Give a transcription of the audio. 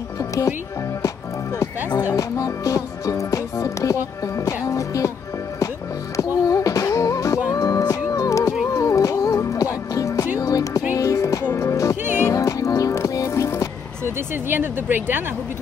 3, 4, faster. 1, 2, 3, 4. 1, 2, 3, 4. 1, 2, 3, 4. Okay. So this is the end of the breakdown. I hope it